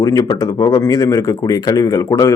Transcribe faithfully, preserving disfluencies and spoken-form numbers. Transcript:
உறிஞ்சப்பட்டது போக மீதம் இருக்கக்கூடிய கழிவுகள் குடல்.